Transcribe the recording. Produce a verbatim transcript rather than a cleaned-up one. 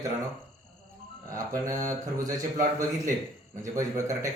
मित्रांनो, आपण अ, खरबुजाचे प्लॉट बघितले, म्हणजे बजबळकर.